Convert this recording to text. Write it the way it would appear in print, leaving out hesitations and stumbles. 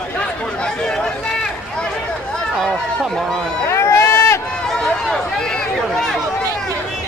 Oh, come on. Eric!